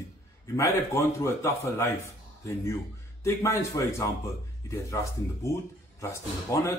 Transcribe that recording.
It might have gone through a tougher life than new. Take mine for example. It had rust in the boot, rust in the bonnet.